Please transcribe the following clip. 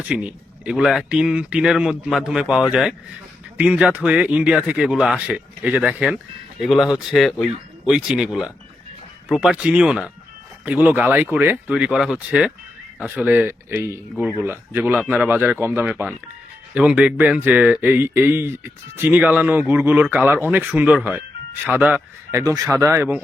চিনি এগুলা টিনের মাধ্যমে পাওয়া যায়, টিনজাত হয়ে ইন্ডিয়া থেকে এগুলো আসে। এই যে দেখেন, এগুলা হচ্ছে ওই ওই চিনিগুলা, প্রপার চিনিও না, এগুলো গালাই করে তৈরি করা হচ্ছে আসলে এই গুড়গুলা, যেগুলো আপনারা বাজারে কম দামে পান। এবং দেখবেন যে এই এই চিনি গালানো গুড়গুলোর কালার অনেক সুন্দর হয়, সাদা, একদম সাদা এবং।